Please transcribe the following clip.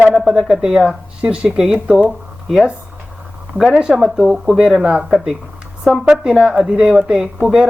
ಜಾನಪದ ಕಥೆಯ ಶೀರ್ಷಿಕೆ ಇತ್ತು ಗಣೇಶ ಮತ್ತು ಕುಬೇರನ ಕತೆ. ಸಂಪತ್ತಿನ ಅಧಿದೇವತೆ ಕುಬೇರ.